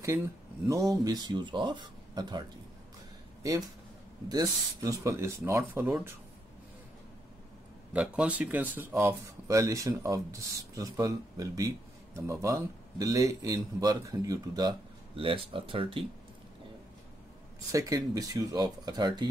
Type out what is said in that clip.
Second, no misuse of authority. If this principle is not followed, the consequences of violation of this principle will be, number one, delay in work due to the less authority. Second, misuse of authority.